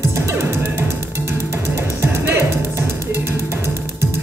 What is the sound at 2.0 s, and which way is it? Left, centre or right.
Music, right.